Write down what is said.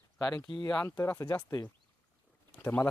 कारण की अंतर असं जास्त आहे. तर मला.